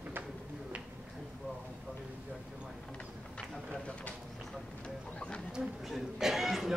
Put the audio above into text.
Pour pouvoir en parler directement avec nous après la performance. Ça sera plus clair. Juste.